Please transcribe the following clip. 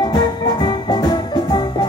(no speech)